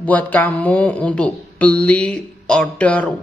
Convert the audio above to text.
Buat kamu untuk beli order.